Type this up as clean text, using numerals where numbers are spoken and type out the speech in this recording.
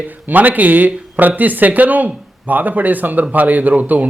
మనకి ప్రతి సెకను బాధపడే సందర్భాలు ఎదురవుతూ.